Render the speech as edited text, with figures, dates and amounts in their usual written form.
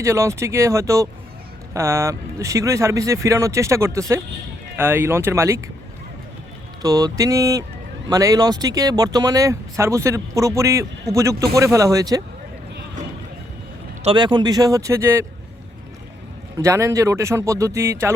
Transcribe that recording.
যে লঞ্চটিকে হয়তো শীঘ্রই সার্ভিসে ফেরানোর চেষ্টা করতেছে এই লঞ্চের মালিক। তো তিনি মানে এই লঞ্চটিকে বর্তমানে সার্ভিসের পুরোপুরি উপযুক্ত করে ফেলা হয়েছে। তবে এখন বিষয় হচ্ছে যে জানেন যে রোটেশন পদ্ধতি চালু।